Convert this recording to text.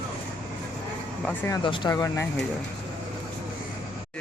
বাস এখানে 10 টাকা করে নেয়, হয়ে যাবে।